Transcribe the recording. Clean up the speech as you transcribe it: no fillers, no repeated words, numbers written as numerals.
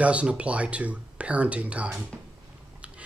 Doesn't apply to parenting time.